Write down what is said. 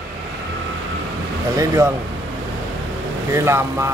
Để lên đường đi làm.